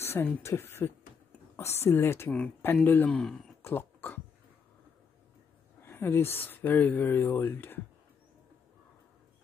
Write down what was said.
Scientific oscillating pendulum clock. It is very, very old.